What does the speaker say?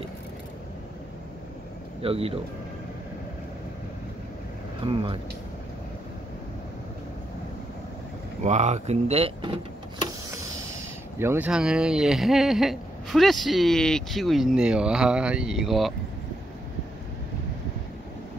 여기로 한 마리. 와, 근데 영상을 후레쉬 켜고 있네요. 아, 이거.